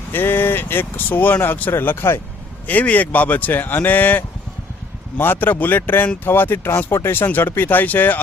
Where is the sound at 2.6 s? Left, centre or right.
Left.